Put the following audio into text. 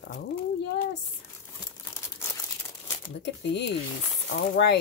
Oh, yes. Look at these. All right.